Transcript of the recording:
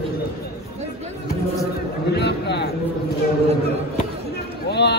Леха.